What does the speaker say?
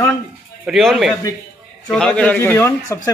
Rayon में fabric 14 KG rayon सबसे।